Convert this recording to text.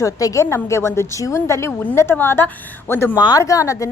ಜೊತೆಗೆ ನಮಗೆ ಒಂದು ಜೀವನದಲ್ಲಿ ಉನ್ನತವಾದ ಒಂದು ಮಾರ್ಗ ಅನ್ನೋದನ್ನು.